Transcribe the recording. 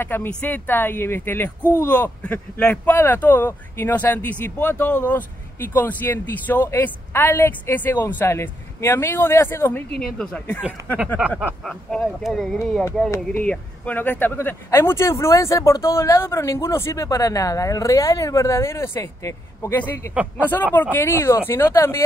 Camiseta y el escudo, la espada, todo, y nos anticipó a todos y concientizó, es Alex S. González, mi amigo de hace 2500 años. Ay, qué alegría, qué alegría. Bueno, acá está. Hay mucho influencer por todos lados, pero ninguno sirve para nada. El real, el verdadero es este. Porque es el que, no solo por querido, sino también.